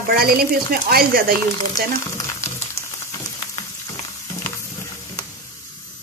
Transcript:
बड़ा ले लें, फिर उसमें ऑयल ज़्यादा यूज़ होता है ना।